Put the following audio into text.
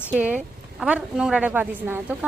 আবার নোংরাটা পা দিস না তো।